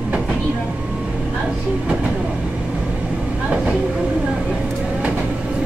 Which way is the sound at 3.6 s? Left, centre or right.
Centre.